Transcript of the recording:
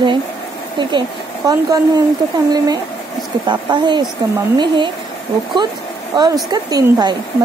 है, ठीक है। कौन कौन है उनके फैमिली में? उसके पापा है, उसका मम्मी है, वो खुद और उसके तीन भाई।